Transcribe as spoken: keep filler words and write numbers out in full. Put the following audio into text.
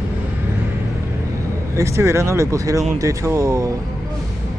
Este verano le pusieron un techo.